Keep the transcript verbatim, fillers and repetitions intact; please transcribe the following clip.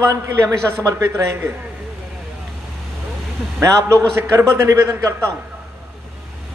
भगवान के लिए हमेशा समर्पित रहेंगे। मैं आप लोगों से करबद्ध निवेदन करता हूं।